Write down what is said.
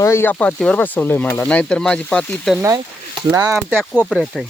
या पातीवर बसवलंय मला, नाहीतर माझी पाती इथं नाही, लांब त्या कोपऱ्यात आहे.